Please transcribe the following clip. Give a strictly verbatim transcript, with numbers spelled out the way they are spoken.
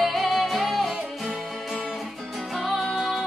Oh.